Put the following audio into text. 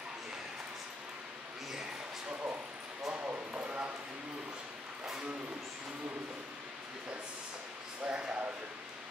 Yes. Yes. Oh, oh, you drop it, you lose. You lose, you lose. Get that slack out of it.